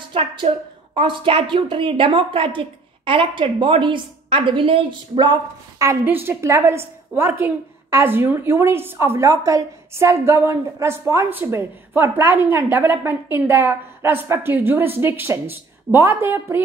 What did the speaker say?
Structure of statutory democratic elected bodies at the village, block and district levels working as units of local self-governed responsible for planning and development in their respective jurisdictions. Both their